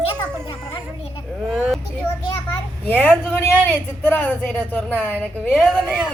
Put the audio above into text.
Makeup பண்ணிக்கிறேன், அப்புறம் சொல்லி என்ன ஓகேயா பாரு. ஏன் சுகன்யா நீ சித்திராதை செய்யற சொன்னா எனக்கு வேதனையா.